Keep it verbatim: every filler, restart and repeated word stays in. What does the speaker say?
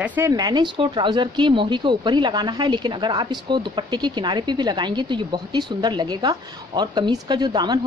वैसे मैंने इसको ट्राउज़र की मोहरी के ऊपर ही लगाना है, लेकिन अगर आप इसको दुपट्टे के किनारे पे भी लगाएंगे तो ये बहुत ही सुंदर लगेगा। और कमीज़ का जो दामन।